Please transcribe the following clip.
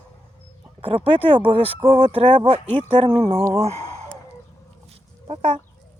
Кропити обов'язково треба і терміново. Пока.